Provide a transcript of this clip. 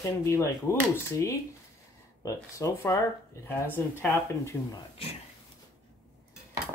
Can be like, ooh, see? But so far, it hasn't happened too much.